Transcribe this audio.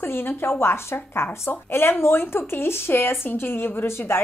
Que é o Asher Carson. Ele é muito clichê, assim, de livros de Dark.